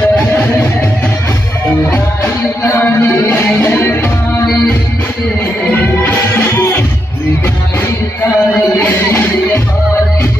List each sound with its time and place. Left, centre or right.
2.2 s music: left
5.7 s music: left
6.5 s music: left
8.4 s music: left